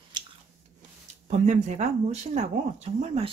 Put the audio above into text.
법 냄새가 뭐 신나고 정말 맛있.